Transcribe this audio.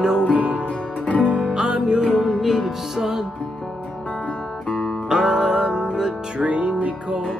Know me, I'm your native son. I'm the train they call.